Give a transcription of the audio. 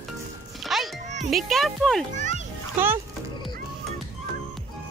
Ay, be careful. Huh?